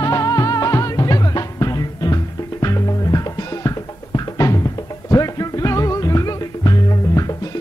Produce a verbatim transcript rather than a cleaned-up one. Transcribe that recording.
Take a closer look.